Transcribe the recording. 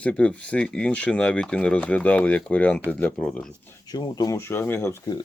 Всі інші навіть і не розглядали як варіанти для продажу. Чому? Тому що омеговські.